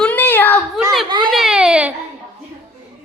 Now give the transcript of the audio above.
Bu ne ya? Bu ne? Bu ne?